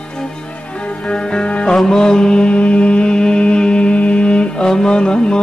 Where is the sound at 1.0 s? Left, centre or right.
Left.